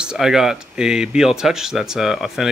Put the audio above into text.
I got a BLTouch, that's a